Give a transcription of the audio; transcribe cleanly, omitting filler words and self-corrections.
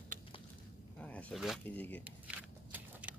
Ah, sebelah hiji ge.